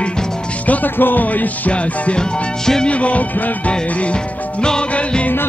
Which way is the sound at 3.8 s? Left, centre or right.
Left.